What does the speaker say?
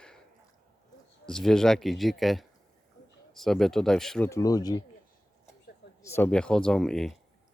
Zwierzaki dzikie sobie tutaj wśród ludzi sobie chodzą i.